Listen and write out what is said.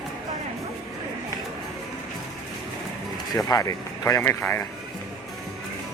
เสื้อผ้าเด็กเขายังไม่ขายนะ